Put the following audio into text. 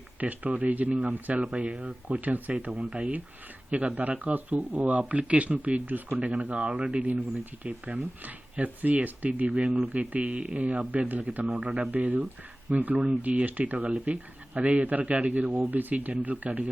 Test, reasoning అంశాలపై questions అయితే ఉంటాయి. ఇక దరఖాస్తు అప్లికేషన్ ఫీజు చూసుకుంటే కనుక ఆల్రెడీ దీని గురించి చెప్పాను. ఎస్సీ, ఎస్టీ, దివ్యాంగులకైతే అభ్యర్థులకైతే 175 ఇంక్లూడింగ్ జిఎస్టీతో కలిపి. అదే ఇతర category, OBC, general category.